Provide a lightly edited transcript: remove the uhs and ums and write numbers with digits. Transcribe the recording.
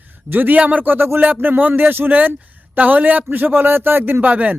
যদি আমার কথাগুলো আপনি মন দিয়ে শুনেন, তাহলে আপনি সফলতা একদিন পাবেন।